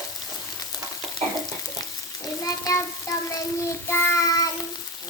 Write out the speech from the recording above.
Ikan.